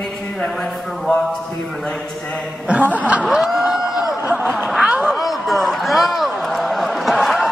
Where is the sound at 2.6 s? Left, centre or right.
Centre.